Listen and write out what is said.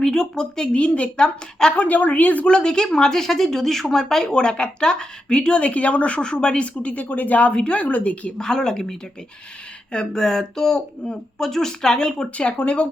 Video প্রত্যেক দিন দেখতাম। এখন যেমন রিলসগুলো দেখি, মাঝে সাঝে যদি সময় পাই ওর এক একটা ভিডিও দেখি, যেমন ওর শ্বশুরবাড়ির স্কুটিতে করে যাওয়া ভিডিও, এগুলো দেখি, ভালো লাগে মেয়েটাকে। তো প্রচুর স্ট্রাগল করছে এখন এবং।